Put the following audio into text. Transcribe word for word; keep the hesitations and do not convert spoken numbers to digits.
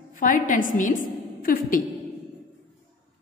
Five tens means fifty.